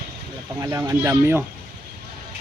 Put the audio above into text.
Wala pangalang andamyo.